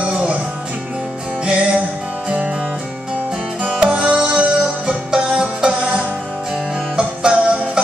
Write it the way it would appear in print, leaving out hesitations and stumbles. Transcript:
Yeah. Ba, ba, ba, ba, ba, ba.